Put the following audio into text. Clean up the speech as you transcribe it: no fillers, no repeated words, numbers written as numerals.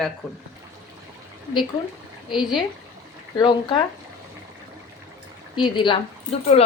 রাখুন। দেখুন, এই যে লঙ্কা দিয়ে দিলাম, দুটো।